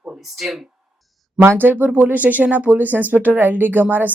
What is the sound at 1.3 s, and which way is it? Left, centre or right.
Speech, right.